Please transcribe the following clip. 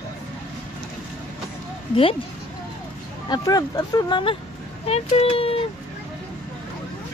Good? Approve, approve, Mama. Approve.